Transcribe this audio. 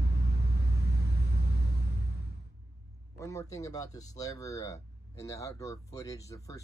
One more thing about the SLVR in the outdoor footage, the first